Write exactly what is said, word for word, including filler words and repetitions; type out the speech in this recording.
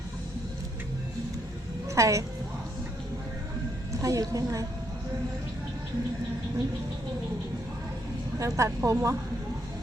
ใคร ใครอยู่ข้างใน หืม ยังตัดผมเหรอ?